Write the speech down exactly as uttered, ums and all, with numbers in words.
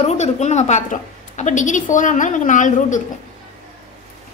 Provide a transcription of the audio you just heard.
Root இருக்கும்னு நம்ம பார்த்துட்டோம். அப்போ டிகிரி ஃபோராக இருந்தால் நமக்கு நாலு ரூட் இருக்கும்.